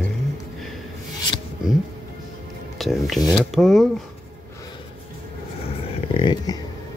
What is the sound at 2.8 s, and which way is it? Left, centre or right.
Speech, centre.